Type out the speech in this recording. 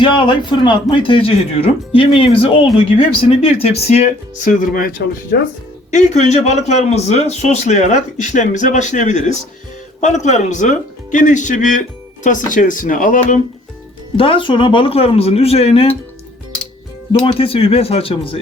Yağlayıp fırına atmayı tercih ediyorum. Yemeğimizi olduğu gibi hepsini bir tepsiye sığdırmaya çalışacağız. İlk önce balıklarımızı soslayarak işlemimize başlayabiliriz. Balıklarımızı genişçe bir tas içerisine alalım. Daha sonra balıklarımızın üzerine domates ve biber salçamızı